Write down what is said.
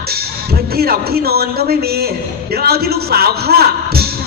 ไว้ที่หลับที่นอนก็ไม่มี เดี๋ยวเอาที่ลูกสาวข้า